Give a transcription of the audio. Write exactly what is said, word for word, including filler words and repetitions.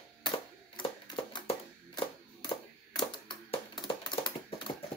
(no speech)